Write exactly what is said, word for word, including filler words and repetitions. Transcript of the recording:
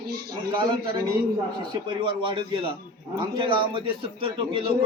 मग कालांतराने शिष्य परिवार वाढत गेला. आमच्या गावामध्ये सत्तर टक्के लोक.